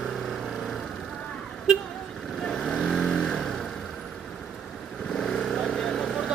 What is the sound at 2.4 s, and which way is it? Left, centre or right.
Vehicle, centre.